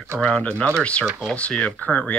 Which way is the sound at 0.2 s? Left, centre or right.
Centre.